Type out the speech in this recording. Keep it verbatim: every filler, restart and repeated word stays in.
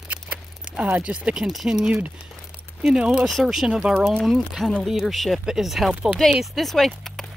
Uh, just the continued, you know, assertion of our own kind of leadership is helpful. Days, this way.